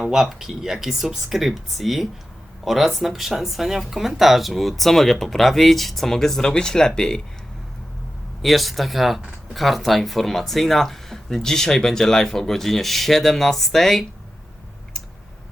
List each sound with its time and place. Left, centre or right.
0.0 s speech: centre
8.4 s speech: centre